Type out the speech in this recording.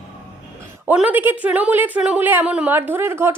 অন্যদিকে তৃণমূলে তৃণমূলে এমন মারধরের ঘটনা।